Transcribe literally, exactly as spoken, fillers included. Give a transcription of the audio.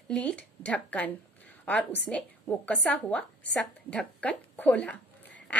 Lead, ढक्कन। और उसने वो कसा हुआ सख्त ढक्कन खोला।